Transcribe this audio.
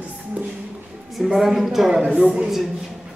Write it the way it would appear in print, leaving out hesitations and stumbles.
Simba randikutaura nderokuti.